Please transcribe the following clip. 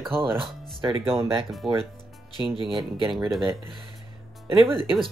Call it all. Started going back and forth, changing it and getting rid of it. And it was